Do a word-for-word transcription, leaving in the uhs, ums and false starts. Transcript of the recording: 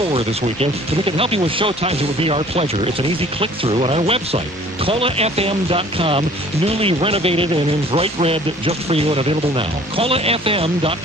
This weekend. If we can help you with show times, it would be our pleasure. It's an easy click-through on our website, K O L A F M dot com, newly renovated and in bright red just for you and available now. K O L A F M dot com.